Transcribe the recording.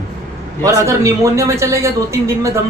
और अगर निमोनिया में चले गया 2-3 दिन में दम।